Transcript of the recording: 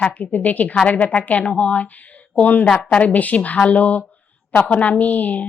থাকি, দেখি ঘাড়ের ব্যথা কেন হয়, কোন ডাক্তার বেশি ভালো। তখন আমি